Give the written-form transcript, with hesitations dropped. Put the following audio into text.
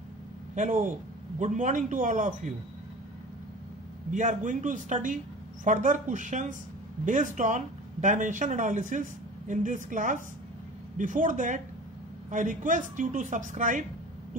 Hello, good morning to all of you. We are going to study further questions based on dimension analysis in this class. Before that, I request you to subscribe to